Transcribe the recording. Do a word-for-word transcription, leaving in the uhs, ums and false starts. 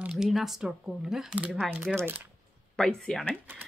Veena's dot കോമിൽ ഇതിന് ഭയങ്കര പൈസയാണ്.